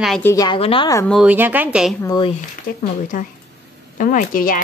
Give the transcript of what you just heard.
Này chiều dài của nó là 10 nha các anh chị, 10, chắc 10 thôi. Đúng rồi, chiều dài.